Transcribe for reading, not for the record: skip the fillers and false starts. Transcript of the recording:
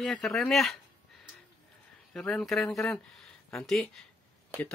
Ya, keren ya. Keren, keren, keren. Nanti kita